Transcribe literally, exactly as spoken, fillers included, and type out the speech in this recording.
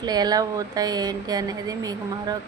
ఎలా పోతాయి ఏంటి అనేది మీకు మరో.